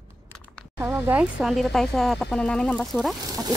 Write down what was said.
Hello guys, so andito tayo sa tapunan namin ng basura. At